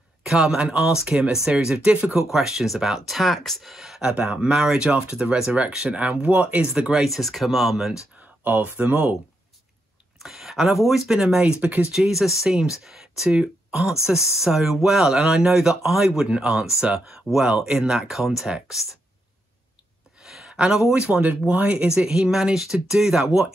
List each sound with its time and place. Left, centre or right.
0.2 s speech: centre
2.3 s speech: centre
4.1 s speech: right
6.7 s speech: centre
7.1 s speech: centre
8.5 s speech: right
10.2 s speech: centre
11.1 s speech: centre
11.6 s speech: right
11.9 s speech: centre
20.2 s a sound: centre
20.9 s speech: right
21.3 s speech: right
21.8 s speech: centre